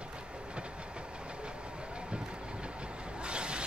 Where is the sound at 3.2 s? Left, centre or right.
Right.